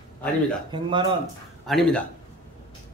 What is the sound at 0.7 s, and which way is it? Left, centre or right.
Speech, centre.